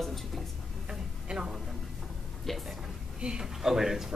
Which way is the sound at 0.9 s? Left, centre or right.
Centre.